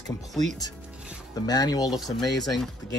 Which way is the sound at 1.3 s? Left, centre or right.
Centre.